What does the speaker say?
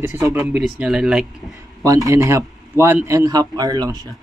Kasi sobrang bilis niya, like 1.5 hour lang siya.